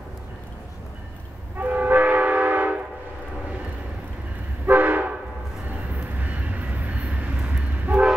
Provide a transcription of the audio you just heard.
(no speech)